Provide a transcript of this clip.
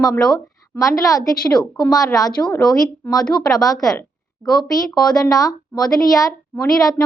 మండల అధ్యక్షుడు కుమార్ రాజు, రోహిత్, మధు, ప్రభాకర్, గోపి, కోదండ, మొదలియార్, మునిరత్నం.